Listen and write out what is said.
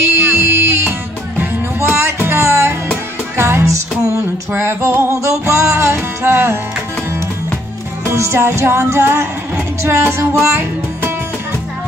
In the water, God's gonna travel the water. Who's that yonder dressed in white?